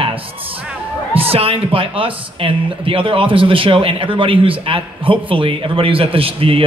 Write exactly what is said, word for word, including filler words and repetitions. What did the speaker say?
Signed by us and the other authors of the show and everybody who's at, hopefully, everybody who's at the, the.